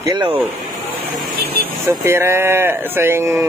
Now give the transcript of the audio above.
Iki lho. Supire sing.